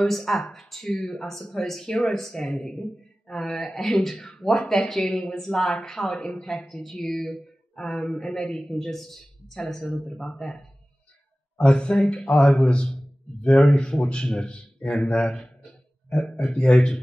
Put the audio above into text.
Rose up to, I suppose, hero standing, and what that journey was like, how it impacted you, and maybe you can just tell us a little bit about that. I think I was very fortunate in that at the age of